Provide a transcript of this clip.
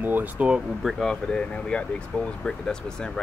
More historical brick off of that, and then we got the exposed brick that's what's in right.